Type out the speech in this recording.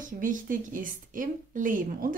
Wichtig ist im Leben. Und